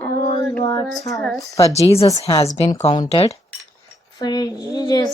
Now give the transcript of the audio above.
All God's house. For Jesus has been counted For Jesus.